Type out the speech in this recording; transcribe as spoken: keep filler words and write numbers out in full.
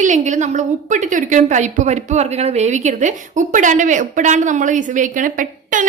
ഇല്ലെങ്കിലും നമ്മൾ ഉപ്പിട്ടിട്ട് ഒരിക്കലും പരിപ്പ് പരിപ്പ് വർഗ്ഗങ്ങൾ വേവിക്കരുത്. ഉപ്പിടാണ്ട് ഉപ്പിടാണ്ട് നമ്മൾ വേവിക്കുകയാണെങ്കിൽ പെട്ടെന്ന്.